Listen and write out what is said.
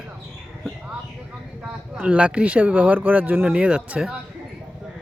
লাকড়ি হিসাবে ব্যবহার করার জন্য নিয়ে যাচ্ছে।